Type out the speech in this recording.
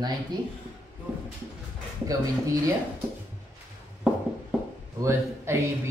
90 cointerior with AB.